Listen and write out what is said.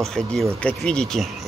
Ходила. Как видите,